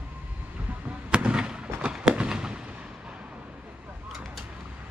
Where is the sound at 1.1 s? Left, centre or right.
Right.